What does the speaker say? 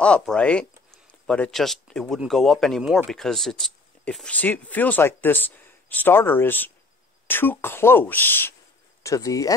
Up, right? But it wouldn't go up anymore because it feels like this starter is too close to the